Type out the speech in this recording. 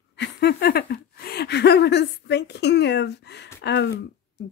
I was thinking of